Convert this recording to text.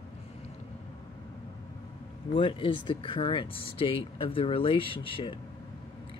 What is the current state of the relationship?